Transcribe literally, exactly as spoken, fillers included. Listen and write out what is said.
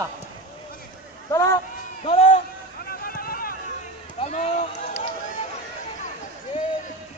Dale, dale. Calma. Bien.